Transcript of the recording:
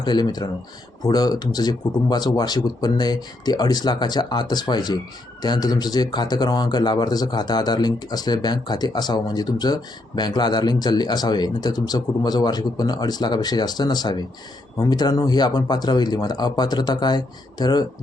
टाकलेले मित्रांनो. पुढं तुमचं जे कुटुंबाचं वार्षिक उत्पन्न आहे ते 2.5 लाखाच्या आतच पाहिजे. त्यानंतर तुमचं जे खातं क्रमांक, लाभार्थ्याचं खातं आधार लिंक असलेले बँक खाते असावं, म्हणजे तुमचं बँकला आधार लिंक चालले असावे. नंतर तुमचं कुटुंबाचं वार्षिक उत्पन्न 2.5 लाखापेक्षा जास्त नसावे. मग मित्रांनो, हे आपण पात्र बघितली. मग आता अपात्रता काय? तर